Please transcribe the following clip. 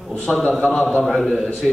وصدر قرار طبعا.